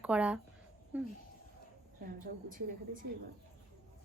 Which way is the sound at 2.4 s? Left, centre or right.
Right.